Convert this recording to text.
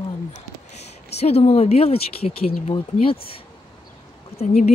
Ладно. Все, думала, белочки какие-нибудь будут. Нет. Какой-то не.